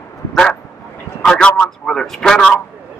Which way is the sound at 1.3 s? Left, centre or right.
Centre.